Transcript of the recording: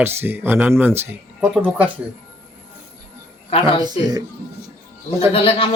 কাটছি অনান মানছি। কত ঢোকাচ্ছে? কাটা হয়েছে। তাহলে।